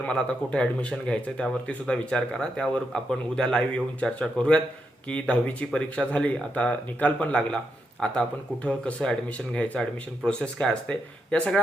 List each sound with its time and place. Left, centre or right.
0.0 s speech: centre